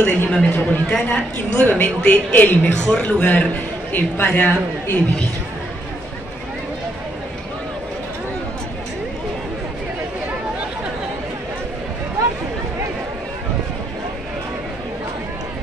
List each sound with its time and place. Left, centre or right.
0.0 s a woman's voice: centre